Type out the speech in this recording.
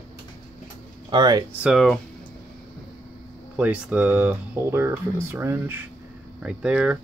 All right, so place the holder for the syringe right there.